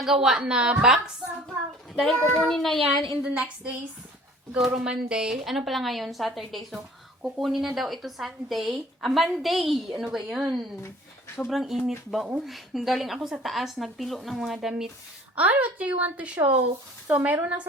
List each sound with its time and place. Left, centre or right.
0.0 s a woman's voice: centre
2.1 s child singing: left
2.5 s speech: centre
3.2 s a woman's voice: centre
15.4 s a woman's voice: right